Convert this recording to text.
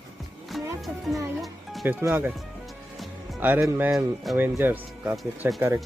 मैं फिफ्थ में आ गया। फिफ्थ में आ गए। आयरन मैन, अवेंजर्स, काफ़ी अच्छा कैरेक्टर।